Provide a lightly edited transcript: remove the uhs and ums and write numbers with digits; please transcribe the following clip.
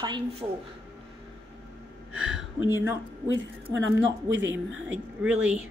Painful when I'm not with him. It really.